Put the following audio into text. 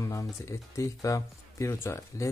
Etdik və bir uca LED.